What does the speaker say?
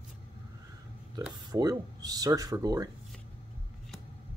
The foil, Search for Glory.